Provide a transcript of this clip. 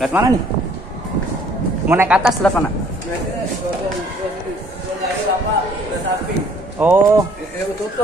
Lihat mana nih? Mau naik atas lewat mana? Oh.